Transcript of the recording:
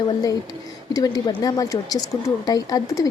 వల్ల ఇటువంటి పరిణామాలు చోటు చేసుకుంటూ ఉంటాయి. అద్భుత.